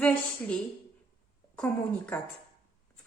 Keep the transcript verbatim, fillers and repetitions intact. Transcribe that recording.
Wyślij komunikat.